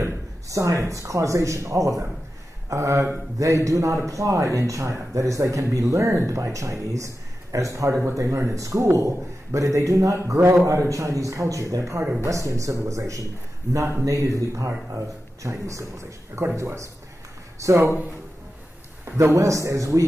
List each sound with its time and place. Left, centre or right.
0.0 s a man's voice: right
19.1 s a man's voice: right